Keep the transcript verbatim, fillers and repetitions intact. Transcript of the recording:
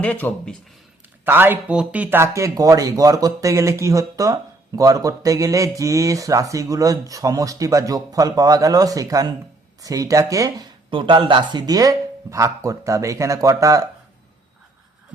দিয়ে চব্বিশ। তাই প্রতি তাকে গড়ে, গড় করতে গেলে কি হতো? গড় করতে গেলে যে রাশিগুলোর সমষ্টি বা যোগফল পাওয়া গেল, সেখান সেইটাকে টোটাল রাশি দিয়ে ভাগ করতে হবে। এখানে কটা?